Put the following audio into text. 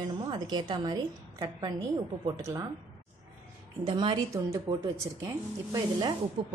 வேணுமோ அதுக்கேற்ற மாதிரி கட் பண்ணி உப்பு போட்டுக்கலாம். இந்த மாதிரி துண்டு போட்டு வச்சுருக்கேன். இப்போ இதில் உப்பு.